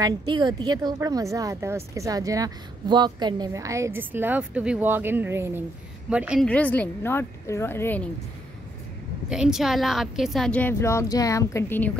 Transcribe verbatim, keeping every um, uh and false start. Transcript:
Romantic होती है तो वो बड़ा मज़ा आता है उसके साथ जो है ना वॉक करने में। I just love to be walk in raining, but in drizzling, not raining. तो इंशाल्लाह आपके साथ जो है व्लॉग जो है हम कंटिन्यू।